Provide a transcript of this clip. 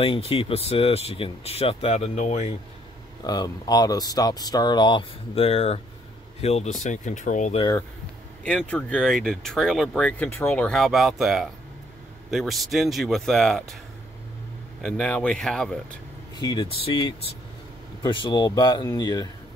Lane keep assist, you can shut that annoying auto stop start off there. Hill descent control there. Integrated trailer brake controller, how about that? They were stingy with that, and now we have it. Heated seats, you push the little button, you